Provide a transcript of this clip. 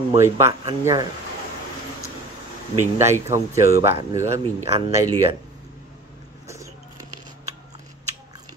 Mời bạn ăn nha. Mình đây không chờ bạn nữa, mình ăn đây liền.